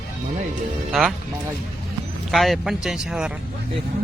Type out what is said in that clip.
हा, काय 85,000.